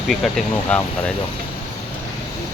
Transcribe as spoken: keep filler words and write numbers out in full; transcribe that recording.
કટિંગનું કામ કરે જો.